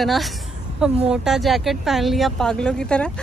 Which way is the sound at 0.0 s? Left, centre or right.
Centre.